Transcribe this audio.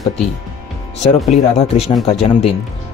पति सर्वपल्ली राधाकृष्णन का जन्मदिन।